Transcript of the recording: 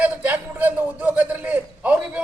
Tax ಬಿಟ್ಕೊಂಡು ಉದ್ಯೋಗ ಇದ್ರಲ್ಲಿ ಅವ್ರಿಗೆ.